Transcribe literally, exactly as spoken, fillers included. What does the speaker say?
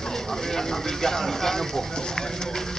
Bigat bigat ngebom.